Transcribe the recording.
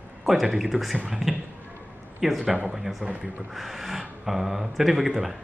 Kok jadi gitu kesimpulannya? Ya sudah, pokoknya seperti itu. Jadi begitulah.